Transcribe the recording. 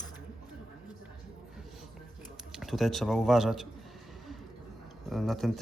Tutaj trzeba uważać na ten.